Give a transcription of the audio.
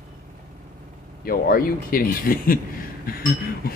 Yo, are you kidding me?